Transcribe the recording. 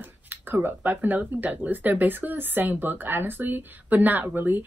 Corrupt by Penelope Douglas. They're basically the same book, honestly, but not really.